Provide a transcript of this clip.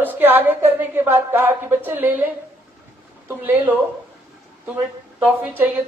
उसके आगे करने के बाद कहा कि बच्चे ले ले, तुम ले लो, तुम्हें टॉफी चाहिए।